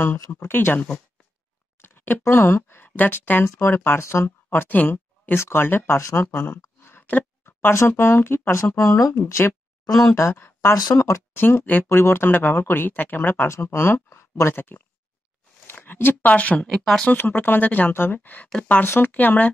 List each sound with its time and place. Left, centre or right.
0.3 s speech: left
5.9 s speech: left
6.3 s speech: left
6.8 s a sound: left
7.7 s speech: left
10.3 s speech: left
11.3 s speech: left; by 17.1 s centre
17.1 s speech: left
18.8 s speech: left